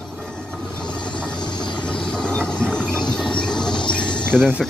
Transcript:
Quédense.